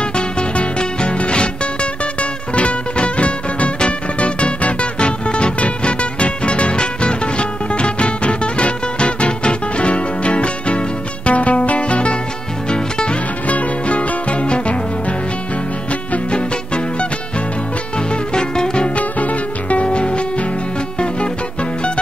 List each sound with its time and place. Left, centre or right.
0.1 s music: left
4.9 s music: left
13.5 s music: left
16.3 s music: left
18.3 s music: left
18.9 s music: left
19.8 s music: left